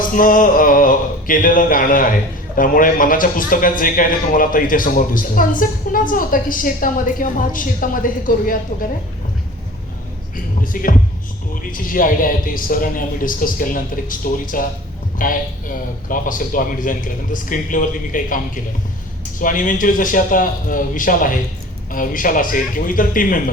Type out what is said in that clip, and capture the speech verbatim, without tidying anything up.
अं, केलेलं गाणं आहे. त्यामुळे मनाच्या पुस्तकात जे काय ते तुम्हाला आता इथे समोर दिसतं. कॉन्सेप्ट कुणाचा होता की शेतामध्ये किंवा भात शेतामध्ये हे करूयात वगैरे? बेसिकली स्टोरीची जी आयडिया आहे ते सर आणि आम्ही डिस्कस केल्यानंतर एक स्टोरीचा काय ग्राफ असेल तो आम्ही डिझाईन केला. नंतर स्क्रीन प्लेवरती मी काही काम केलं. सो आणि इव्हेंच्युअली जशी आता अ, विशाल आहे, अ, विशाल असेल किंवा इतर टीम मेंबर.